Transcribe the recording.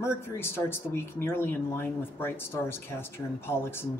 Mercury starts the week nearly in line with bright stars Castor and Pollux in